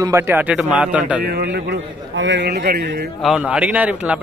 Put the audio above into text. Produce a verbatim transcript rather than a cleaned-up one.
బట్టి అటు ఇటు మారుతుంటది. ఇప్పుడు అరవై రెండు కడిగి. అవును, అడిగినారు ఇట్లా.